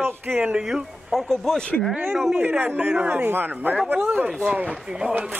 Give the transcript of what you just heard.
No kin to you. Uncle Bush. Give me my money. Money, man. Uncle What the fuck wrong with you? You want me